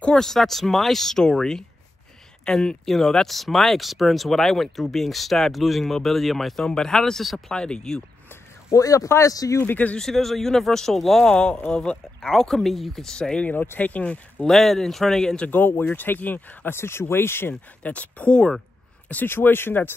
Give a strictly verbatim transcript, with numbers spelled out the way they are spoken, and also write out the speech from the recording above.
Course, that's my story. And, you know, that's my experience, what I went through, being stabbed, losing mobility of my thumb. But how does this apply to you? Well, it applies to you because, you see, there's a universal law of alchemy, you could say, you know, taking lead and turning it into gold, where you're taking a situation that's poor, a situation that's